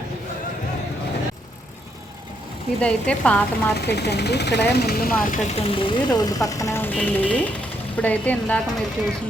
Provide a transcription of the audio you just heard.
ఇదైతే పాత మార్కెట్ అండి. ఇక్కడే ముందు మార్కెట్ ఉండేది, రోడ్డు పక్కనే ఉంటుంది ఇది. ఇప్పుడైతే ఇందాక మీరు చూసిన.